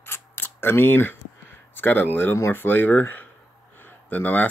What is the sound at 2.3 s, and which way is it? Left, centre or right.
Speech, left.